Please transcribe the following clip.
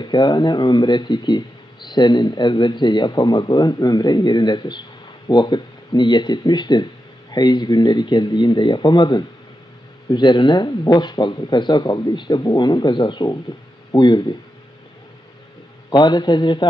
Mekâne umretiki. Senin evvelce yapamadığın ömren yerinedir. O vakit niyet etmiştin. Hayız günleri geldiğinde yapamadın. Üzerine borç kaldı, kaza kaldı. İşte bu onun kazası oldu buyurdu. Kâlet Hazreti.